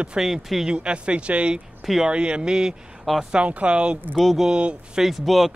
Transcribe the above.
Supreme, Pushapreme, SoundCloud, Google, Facebook.